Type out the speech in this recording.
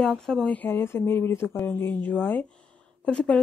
आप सब होंगे खैरियत से, मेरी वीडियो को करेंगे एंजॉय। सबसे पहले।